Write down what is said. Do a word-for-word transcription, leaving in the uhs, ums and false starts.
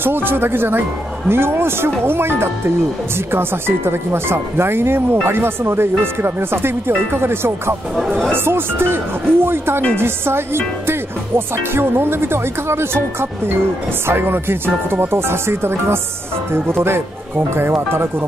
焼酎だけじゃない、日本酒もうまいんだっていう実感させていただきました。来年もありますので、よろしければ皆さん来てみてはいかがでしょうか。そして大分に実際行ってお酒を飲んでみてはいかがでしょうかっていう最後の禁止の言葉とさせていただきます。ということで、今回はたらこの